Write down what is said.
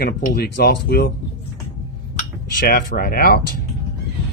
Going to pull the exhaust wheel shaft right out.